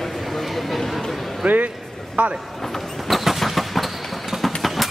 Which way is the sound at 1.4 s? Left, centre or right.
Right.